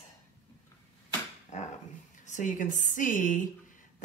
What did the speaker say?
So you can see.